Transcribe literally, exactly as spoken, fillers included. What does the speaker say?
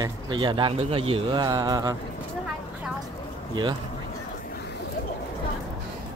Bây giờ đang đứng ở giữa giữa.